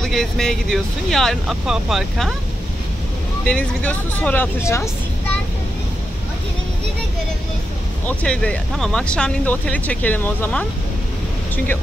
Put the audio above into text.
Gezmeye gidiyorsun. Yarın Aquapark'a. Deniz videosunu sonra atacağız. İsterseniz otelimizi de görebilirsiniz. Otelde tamam, akşamleyin de otele çekelim o zaman. Çünkü